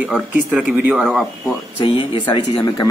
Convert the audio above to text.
और किस तरह की वीडियो और आपको चाहिए, ये सारी चीज़ें हमें कमेंट।